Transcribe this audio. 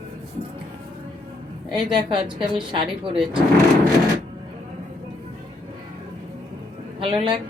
এই দেখো, আজকে আমি শাড়ি পরেছি, ভালো লাগছে।